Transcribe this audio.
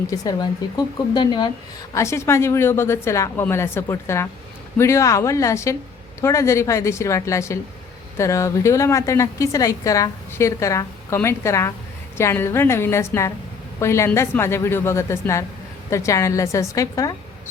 तुमचे सर्वांचे खूप खूप धन्यवाद. असेच माझे व्हिडिओ बघत चला व मला सपोर्ट करा. व्हिडिओ आवडला असेल, थोडा जरी फायदेशीर वाटला असेल तर व्हिडिओला मात्र नक्कीच लाईक करा, शेअर करा, कमेंट करा. चॅनलवर नवीन असणार, पहिल्यांदाच माझा व्हिडिओ बघत असणार तर चॅनलला सबस्क्राईब करा.